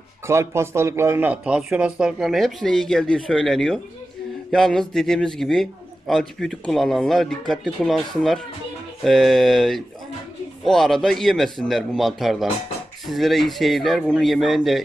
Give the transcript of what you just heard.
Kalp hastalıklarına, tansiyon hastalıklarına hepsine iyi geldiği söyleniyor. Yalnız dediğimiz gibi antibiyotik kullananlar dikkatli kullansınlar. O arada yemesinler bu mantardan. Sizlere iyi seyirler. Bunun yemeğini de